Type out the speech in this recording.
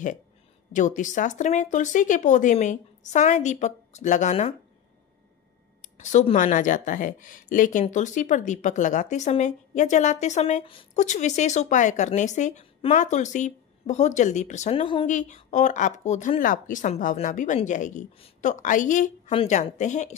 है। ज्योतिष शास्त्र में तुलसी के पौधे में साय दीपक लगाना शुभ माना जाता है, लेकिन तुलसी पर दीपक लगाते समय या जलाते समय कुछ विशेष उपाय करने से माँ तुलसी बहुत जल्दी प्रसन्न होंगी और आपको धन लाभ की संभावना भी बन जाएगी। तो आइए हम जानते हैं।